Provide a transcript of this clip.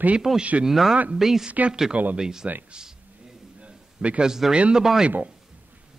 People should not be skeptical of these things because they're in the Bible.